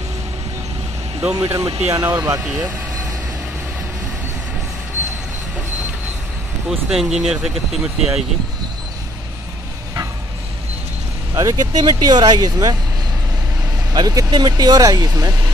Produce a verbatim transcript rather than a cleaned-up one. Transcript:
दो मीटर मिट्टी आना और बाकी है। पूछते हैं इंजीनियर से कितनी मिट्टी आएगी। अभी कितनी मिट्टी और आएगी इसमें? अभी कितनी मिट्टी और आएगी इसमें?